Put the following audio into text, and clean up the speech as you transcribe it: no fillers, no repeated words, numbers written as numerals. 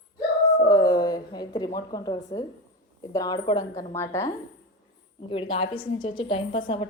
So అయితే remote controls ఇద్దరు ఆడుకోవడానికి అనమాట. ఇంక వీడికి ఆఫీస్ నుంచి వచ్చి టైం పాస్.